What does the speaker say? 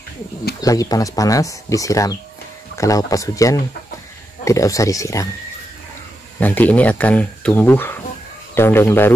Lagi panas-panas disiram. Kalau pas hujan tidak usah disiram. Nanti ini akan tumbuh daun-daun baru.